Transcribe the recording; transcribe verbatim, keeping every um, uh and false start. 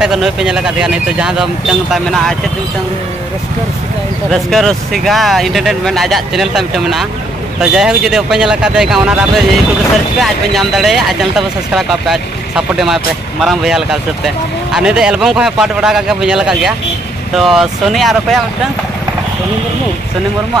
ᱱᱩᱭ ᱯᱮ ᱧᱮᱞ ᱟᱠᱟᱫᱮᱭᱟ ᱱᱤᱛᱚᱜ ᱡᱟᱦᱟᱸ ᱫᱚ ᱢᱤᱫᱴᱟᱝ ᱛᱟᱭ ᱢᱮᱱᱟᱜᱼᱟ ᱪᱮᱫ ᱢᱤᱫᱴᱟᱝ ᱨᱟᱹᱥᱠᱟᱹ ᱨᱩᱥᱤᱠᱟ ᱮᱱᱴᱟᱨᱴᱮᱱᱢᱮᱱᱴ ᱟᱡᱟᱜ ᱪᱮᱱᱮᱞ ᱛᱟᱭ ᱢᱤᱫᱴᱟᱝ ᱢᱮᱱᱟᱜᱼᱟ। ᱛᱚ ᱡᱟᱭᱦᱳᱠ ᱡᱩᱫᱤ ᱵᱟᱯᱮ ᱧᱮᱞ ᱟᱠᱟᱫᱮ ᱠᱷᱟᱱ ᱚᱱᱟ ᱨᱮ ᱟᱯᱮ ᱤᱭᱩᱴᱩᱵᱽ ᱨᱮ ᱥᱟᱨᱪ ᱯᱮ, ᱟᱡ ᱯᱮ ᱧᱟᱢ ᱫᱟᱲᱮᱭᱟᱜᱼᱟ। ᱟᱡ ᱪᱮᱱᱮᱞ ᱛᱟᱯᱮ ᱥᱟᱵᱥᱠᱨᱟᱭᱤᱵ ᱠᱟᱜ ᱯᱮ, ᱟᱡ ᱥᱟᱯᱳᱨᱴ ᱮᱢᱟᱭ ᱯᱮ ᱢᱟᱨᱟᱝ ᱵᱚᱭᱦᱟ ᱞᱮᱠᱟ ᱦᱤᱥᱟᱹᱵ ᱛᱮ। ᱟᱨ ᱱᱩᱭ ᱫᱚ ᱮᱞᱵᱟᱢ ᱠᱚᱦᱚᱸ ᱯᱟᱴ ᱵᱟᱲᱟ ᱠᱟᱜ ᱜᱮᱭᱟ, ᱯᱮ ᱧᱮᱞ ᱟᱠᱟᱫ ᱜᱮᱭᱟ। ᱛᱚ ᱥᱚᱱᱤ ᱟᱨ ᱚᱠᱚᱭᱟᱜ ᱢᱤᱫᱴᱟᱝ ᱥᱚᱱᱤ ᱢᱩᱨᱢᱩ᱾ ᱥᱚᱱᱤ ᱢᱩᱨᱢᱩ।